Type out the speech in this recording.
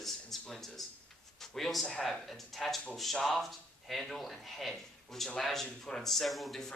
And splinters. We also have a detachable shaft, handle and head, which allows you to put on several different